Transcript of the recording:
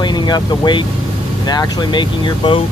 Cleaning up the wake and actually making your boat